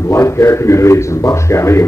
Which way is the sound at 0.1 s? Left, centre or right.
Left.